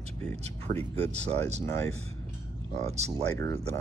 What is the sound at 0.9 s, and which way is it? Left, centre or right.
Speech, right.